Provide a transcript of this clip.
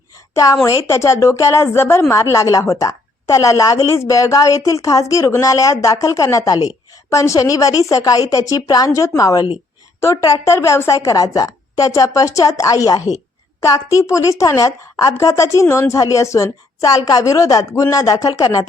त्यामुळे त्याच्या डोक्याला जबर मार लागला होता. त्याला लागलीच बेळगाव येथील खासगी रुग्णालयात दाखल करण्यात आले, पण शनिवारी सकाळी त्याची प्राणज्योत मावळली. तो ट्रॅक्टर व्यवसाय करायचा. त्याच्या पश्चात आई आहे. काकती पोलीस ठाण्यात अपघाताची नोंद झाली असून चालकाविरोधात गुन्हा दाखल करण्यात.